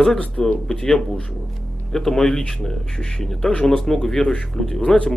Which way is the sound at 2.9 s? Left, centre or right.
Left.